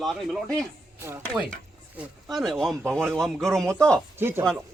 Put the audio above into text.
લાકડી મેલો ઠી. ઓય. અને ઓમ ભમણ ઓમ ગરમ હતો. ચીચો. અને.